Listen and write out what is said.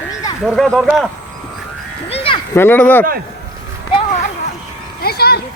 দরগা দরগা। মেলাটা ধর।